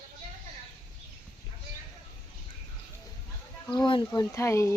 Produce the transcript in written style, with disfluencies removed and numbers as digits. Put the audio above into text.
હવન પણ થાય.